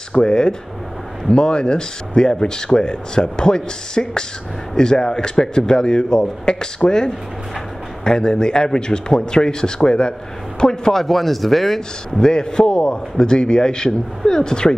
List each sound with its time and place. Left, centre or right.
0.1 s speech: left
8.0 s speech: left
10.9 s speech: centre
12.2 s speech: left
12.7 s speech: left
13.2 s speech: left